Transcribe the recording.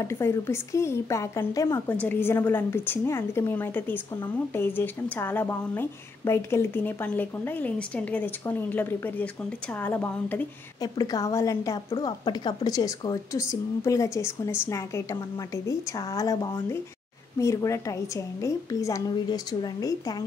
45 రూపీస్కి ఈ ప్యాక్ అంటే మాకు కొంచెం రీజనబుల్ అనిపించింది, అందుకే మేమైతే తీసుకున్నాము. టేస్ట్ చేసినాం, చాలా బాగున్నాయి. బయటికి వెళ్ళి తినే పని లేకుండా ఇలా ఇన్స్టెంట్గా తెచ్చుకొని ఇంట్లో ప్రిపేర్ చేసుకుంటే చాలా బాగుంటుంది. ఎప్పుడు కావాలంటే అప్పుడు అప్పటికప్పుడు చేసుకోవచ్చు. సింపుల్గా చేసుకునే స్నాక్ ఐటమ్ అనమాట ఇది. చాలా బాగుంది, మీరు కూడా ట్రై చేయండి ప్లీజ్. అన్ని వీడియోస్ చూడండి. Thank.